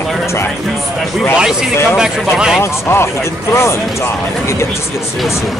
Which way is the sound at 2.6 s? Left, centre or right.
Left.